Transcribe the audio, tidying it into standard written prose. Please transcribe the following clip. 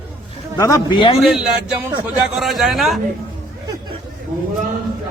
দাদা, বেআইনি ল্যাজ যেমন সোজা করা যায় না।